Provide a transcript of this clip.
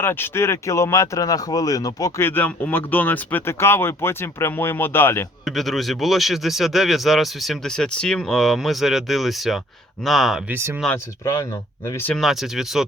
4 км на хвилину. Поки йдемо у Макдональдс пити каву і потім прямуємо далі. Любі друзі, було 69, зараз 87. Ми зарядилися на 18, правильно? На 18%